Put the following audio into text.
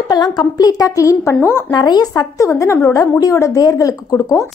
இப்பெல்லாம் கம்ப்ளீட்டாக க்ளீன் பண்ணும். நிறைய சத்து வந்து நம்மளோட முடியோட வேர்களுக்கு கொடுக்கும்.